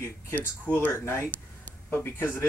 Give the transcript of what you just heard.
Your kids cooler at night, but because it